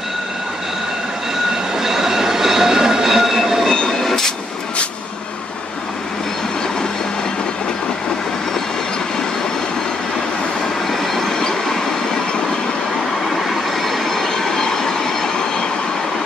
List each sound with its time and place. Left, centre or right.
1.8 s train: centre
4.0 s train: centre
10.9 s train: centre
13.3 s train: centre